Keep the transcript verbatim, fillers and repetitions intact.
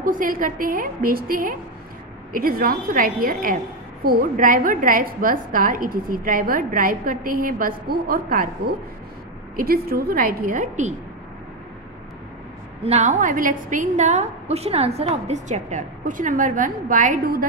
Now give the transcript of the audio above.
को cell करते हैं, बेचते हैं। It is wrong, so write here F. Four, driver drives bus, car, et cetera. Driver drive करते हैं बस को और car को। It is true, so write here T. Now I will explain the question answer of this chapter. Question number one, why do the